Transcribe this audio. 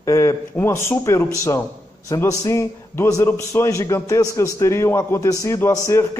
Uma supererupção. Sendo assim, duas erupções gigantescas teriam acontecido há cerca